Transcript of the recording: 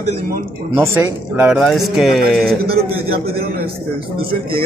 No sé, la verdad es que...